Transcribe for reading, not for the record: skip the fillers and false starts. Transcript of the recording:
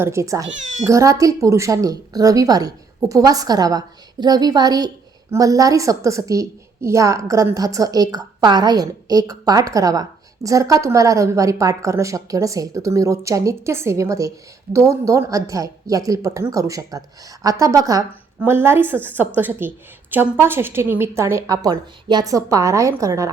गरजेचं आहे. घरातील पुरुषांनी रविवारी उपवास करावा. रविवारी मल्हारी सप्तशती या ग्रंथाचं एक पारायण, एक पाठ करावा. जर का तुम्हाला रविवारी पाठ करणं शक्य नसेल तर तुम्ही रोजच्या नित्यसेवेमध्ये दोन दोन अध्याय यातील पठण करू शकतात. आता बघा, मल्हारी सप्तशती चंपाषष्ठी निमित्ताने आपण याचं पारायण करणार.